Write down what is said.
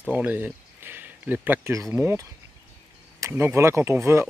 Les plaques que je vous montre. Donc voilà, quand on veut